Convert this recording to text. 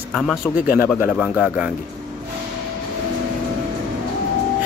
Amaaso ge ganaaba galaba ng'agange.